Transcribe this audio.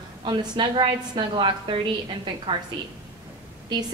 on the SnugRide SnugLock 30 infant car seat. These